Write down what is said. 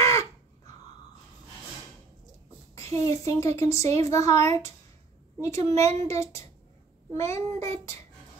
Okay, I think I can save the heart. I need to mend it. Mend it.